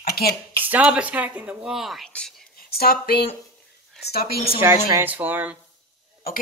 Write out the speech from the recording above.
I can't. Stop attacking the watch! Stop being so Should I annoying. transform?